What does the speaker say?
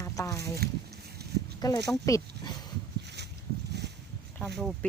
ตาย ก็เลยต้องปิด ทำรูปิด